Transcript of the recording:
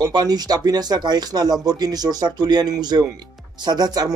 კომპანიის შტაბ-ბინასთან გაიხსნა ლამბორგინის ორსართულიანი მუზეუმი, სადაც.